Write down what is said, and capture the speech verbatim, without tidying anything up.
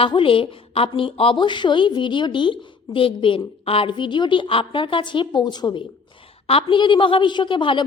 তাহলে আপনি অবশ্যই ভিডিওটি দেখবেন আর ভিডিওটি আপনার কাছে পৌঁছবে। আপনি যদি মহাবিশ্বকে ভালো।